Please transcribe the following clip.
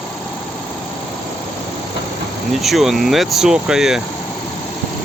Нічого не цокає.